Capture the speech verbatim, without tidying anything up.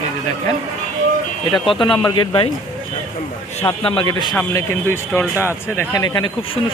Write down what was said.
এই যে দেখেন, এটা কত নাম্বার গেট ভাই? সাত নাম্বার গেটের সামনে কিন্তু স্টলটা আছে। দেখেন, এখানে খুব সুন্দর।